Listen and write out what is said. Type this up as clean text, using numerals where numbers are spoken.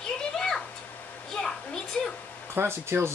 Figured it out. Yeah, me too. Classic Tales.